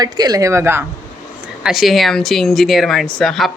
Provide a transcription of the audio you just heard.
Cut केलं. हे बघा, अशी हे आमची इंजिनियर माणसं. हा.